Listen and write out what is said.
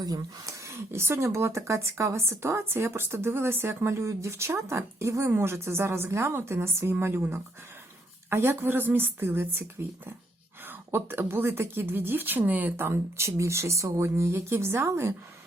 І сьогодні була така цікава ситуація. Я просто дивилася, як малюють дівчата, і ви можете зараз глянути на свій малюнок. А як ви розмістили ці квіти? От були такі дві дівчини, там чи більше сьогодні, які взяли.